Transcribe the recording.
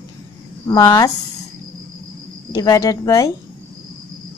Mass divided by